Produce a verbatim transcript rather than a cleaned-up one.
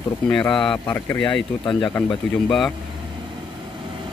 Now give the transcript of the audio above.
Truk merah parkir ya, itu tanjakan Batu Jomba.